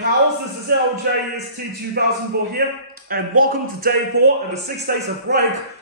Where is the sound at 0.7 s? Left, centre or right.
Right.